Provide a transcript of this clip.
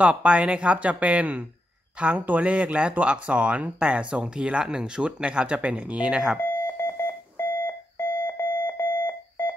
ต่อไปนะครับจะเป็นทั้งตัวเลขและตัวอักษรแต่ส่งทีละ1ชุดนะครับจะเป็นอย่างนี้นะครับ